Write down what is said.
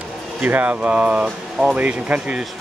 You have all the Asian countries.